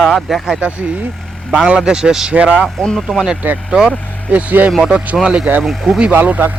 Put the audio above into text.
দেখাইতাছি বাংলাদেশের সেরা উন্নত মানের tractor ACI motor Sonalika, এবং খুবই ভালো।